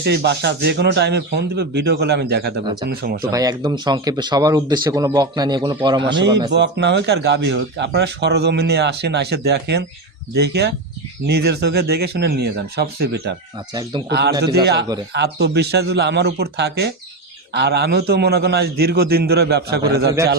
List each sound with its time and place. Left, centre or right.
0.0 s speech: right
3.3 s speech: centre
6.5 s speech: right